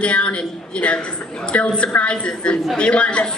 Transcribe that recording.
Down and, you know, just build surprises and be lunch.